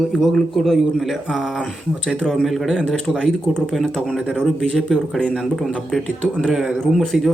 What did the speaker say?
ಇವಾಗಲೂ ಕೂಡ ಇವ್ರ ಮೇಲೆ, ಚೈತ್ರ ಅವ್ರ ಮೇಲ್ಗಡೆ ಅಂದರೆ ಎಷ್ಟೊಂದು 5 ಕೋಟಿ ರೂಪಾಯಿನ ತೊಗೊಂಡಿದ್ದಾರೆ ಅವರು ಬಿಜೆಪಿ ಅವ್ರ ಕಡೆಯಿಂದ ಅಂದ್ಬಿಟ್ಟು ಒಂದು ಅಪ್ಡೇಟ್ ಇತ್ತು. ಅಂದರೆ ರೂಮರ್ಸ್ ಇದೆಯೋ.